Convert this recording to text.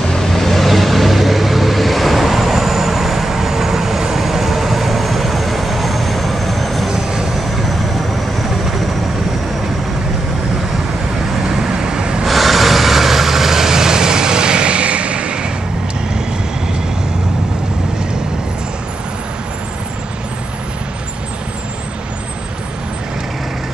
(no speech)